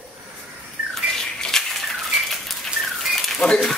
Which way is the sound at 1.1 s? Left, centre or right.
Centre.